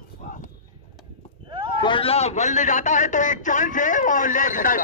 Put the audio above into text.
World जाता है तो एक चांस है और लेग।